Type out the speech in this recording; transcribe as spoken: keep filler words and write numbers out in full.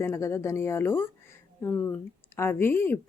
కదా ధనియాలు, అవి.